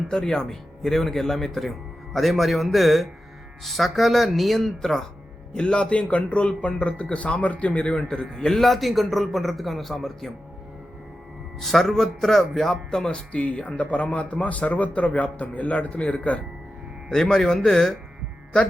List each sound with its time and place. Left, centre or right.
0.1 s a man's voice: centre
5.5 s a man's voice: centre
11.6 s speech: centre
13.3 s speech: left
17.1 s a man's voice: centre